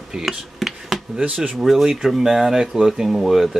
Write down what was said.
Piece. This is really dramatic looking wood.